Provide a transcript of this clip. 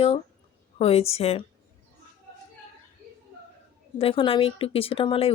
হয়েছে। দেখুন, আমি একটু কিছুটা মালাই।